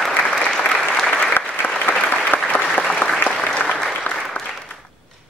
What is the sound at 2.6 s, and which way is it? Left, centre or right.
Applause, centre.